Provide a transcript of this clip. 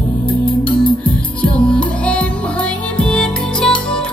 Chồng em hãy biết chắc.